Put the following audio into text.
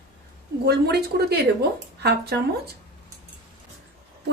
গোলমরিচ গুঁড়ো দিয়ে দেবো হাফ চামচ।